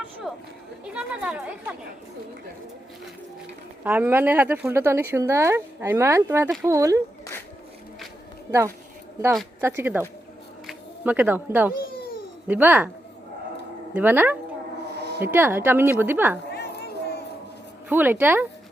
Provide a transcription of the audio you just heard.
আসো, এখানে দাঁড়াও, এখানে। আইমানের হাতে ফুলটা তো অনেক সুন্দর। আইমান, তোমার হাতে ফুল দাও, দাও চাচিকে দাও, মাকে দাও, দাও। দিবা? দিবা না? এটা এটা আমি নিব, দিবা ফুল এটা?